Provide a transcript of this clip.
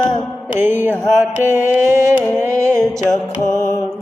এই হাটে যখন।